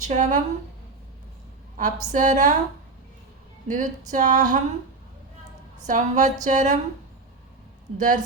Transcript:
అప్సరా నిరుత్సాహం సంవత్సరం.